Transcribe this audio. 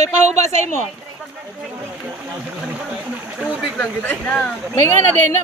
Pahuba sa imo. Tubig lang gid eh. May nga na din.